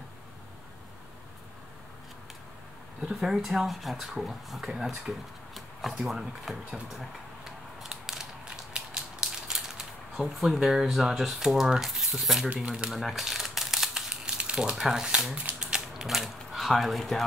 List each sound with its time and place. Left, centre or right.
3.1 s speech: centre
7.9 s crushing: centre
8.5 s a sound: right; by 12.4 s centre
12.6 s speech: centre
12.9 s crumpling: centre; by 14.8 s right
14.8 s speech: centre
15.6 s a sound: centre
16.1 s speech: centre